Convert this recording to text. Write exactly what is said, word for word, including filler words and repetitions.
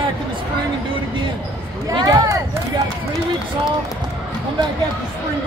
Back in the spring and do it again. You got you got three weeks off. Come back after spring.